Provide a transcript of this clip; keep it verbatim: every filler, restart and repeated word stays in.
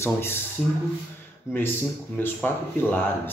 São os cinco, meus cinco, meus quatro pilares.